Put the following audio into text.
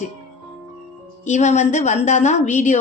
இவன் வந்து வந்தாதான் வீடியோ.